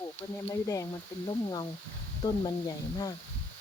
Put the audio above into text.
ลูกไว้เนี่ยไม้แดงมันเป็นร่มเงาต้นมันใหญ่มาก